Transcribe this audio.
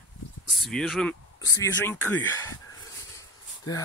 Свеженький.